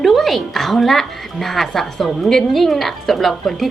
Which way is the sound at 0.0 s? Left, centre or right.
Centre.